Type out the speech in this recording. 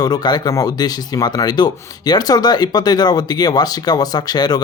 ಅವರು ಕಾರ್ಯಕ್ರಮ ಉದ್ದೇಶಿಸಿ ಮಾತನಾಡಿದ್ದು, 2025ರ ಹೊತ್ತಿಗೆ ವಾರ್ಷಿಕ ಹೊಸ ಕ್ಷಯರೋಗ.